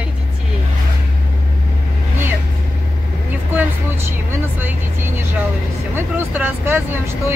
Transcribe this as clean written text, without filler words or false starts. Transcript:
Детей. Нет, ни в коем случае мы на своих детей не жалуемся. Мы просто рассказываем, что